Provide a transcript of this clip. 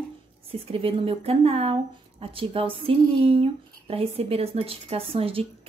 Se inscrever no meu canal, ativar o sininho para receber as notificações de